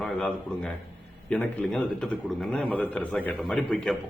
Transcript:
ஏதாவது கொடுங்க, எனக்கு இல்லைங்க அந்த திட்டத்துக்கு கொடுங்கன்னு மதர் தெரசா கேட்ட மாதிரி போய் கேட்போம்.